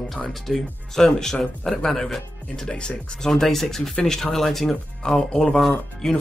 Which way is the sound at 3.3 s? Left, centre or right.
Centre.